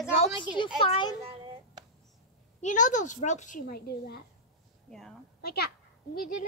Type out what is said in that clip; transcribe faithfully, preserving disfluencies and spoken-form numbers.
Ropes you find. You know those ropes you might do that. Yeah. Like I, we didn't.